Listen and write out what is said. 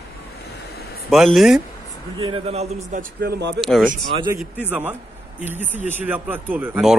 Balli. Süpürgeyi neden aldığımızı da açıklayalım abi. Evet. Kuş ağaca gittiği zaman ilgisi yeşil yaprakta oluyor. Hani